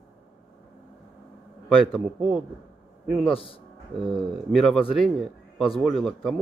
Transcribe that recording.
По этому поводу. И у нас мировоззрение позволило к тому,